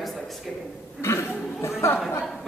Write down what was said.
Was like skipping.